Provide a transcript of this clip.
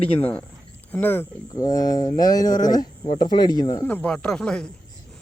അടിക്കുന്ന. എന്നാ? എന്നാ അതിന് പറയുന്നത്? ബട്ടർഫ്ലൈ അടിക്കുന്ന. ബട്ടർഫ്ലൈ.